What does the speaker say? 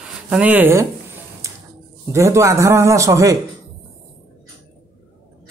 ମାନେ ଯେହେତୁ ଆଧାର ହେଲା 100।